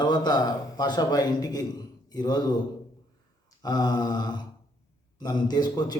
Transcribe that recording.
తర్వాత పాషాబాయి ఇంటికి ఈరోజు నన్ను తీసుకొచ్చి.